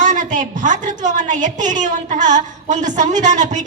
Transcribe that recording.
ಸಮಾನತೆ, ಭ್ರಾತೃತ್ವವನ್ನ ಎತ್ತಿ ಹಿಡಿಯುವಂತಹ ಒಂದು ಸಂವಿಧಾನ ಪೀಠ.